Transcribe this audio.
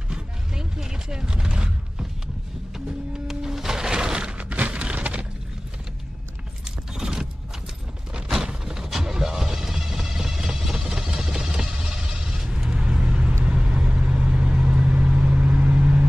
Thank you, you too. Oh God.